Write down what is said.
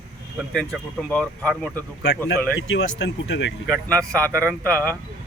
पण त्यांच्या कुटुंबावर फार मोठं दुःख कोसळलंय. घटना किती वाजता आणि कुठं घडली? घटना साधारणतः